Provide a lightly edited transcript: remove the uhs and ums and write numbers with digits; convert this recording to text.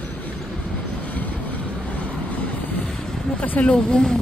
Nakasalubong.